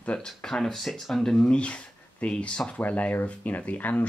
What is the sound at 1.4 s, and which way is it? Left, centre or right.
Speech, centre.